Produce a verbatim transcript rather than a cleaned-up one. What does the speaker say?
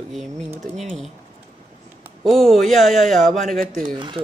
Gaming patutnya ni. Oh, ya ya ya, abang ada kata untuk.